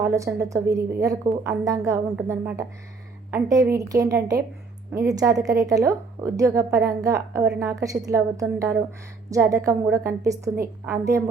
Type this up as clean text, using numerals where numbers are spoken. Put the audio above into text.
ఆలోచనలతో వీరి వరకు అందంగా ఉంటుందన్నమాట. అంటే వీరికి ఏంటంటే ఇది జాతక రేఖలో ఉద్యోగపరంగా ఎవరైనా ఆకర్షితులు అవుతుంటారు. జాతకం కూడా కనిపిస్తుంది. అదే.